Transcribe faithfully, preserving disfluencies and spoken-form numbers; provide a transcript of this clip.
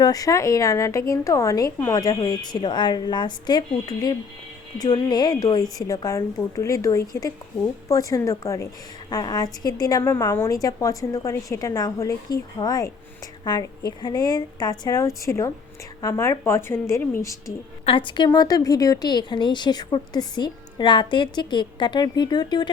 রসা এই রান্নাটা কিন্তু অনেক মজা হয়েছিল। আর লাস্টে পুটুলির জন্যে দই ছিল, কারণ পুটুলি দই খেতে খুব পছন্দ করে। আর আজকের দিন আমার মামনি যা পছন্দ করে সেটা না হলে কি হয়। আর এখানে তাছাড়াও ছিল আমার পছন্দের মিষ্টি। আজকের মতো ভিডিওটি এখানেই শেষ করতেছি। রাতের যে কেক কাটার ভিডিওটি ওটা।